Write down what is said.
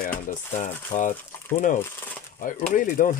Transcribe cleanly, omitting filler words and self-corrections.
I understand, but who knows? I really don't.